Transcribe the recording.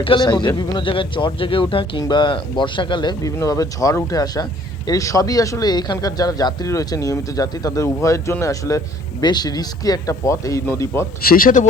শীতকালে নদীর বিভিন্ন জায়গায় চর জেগে ওঠা কিংবা বর্ষাকালে বিভিন্নভাবে ঝড় উঠে আসা, এই সবই আসলে এখানকার যারা যাত্রী রয়েছে, নিয়মিত যাত্রী, তাদের উভয়ের জন্য আসলে বেশ রিস্কি একটা পথ এই নদী পথ। সেই সাথে।